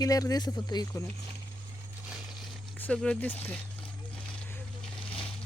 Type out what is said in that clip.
Clear दिसत होतं इकडूनच, सगळं दिसतंय.